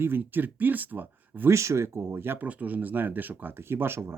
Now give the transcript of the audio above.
Рівень терпільства, вищого якого я просто вже не знаю, де шукати. Хіба що в.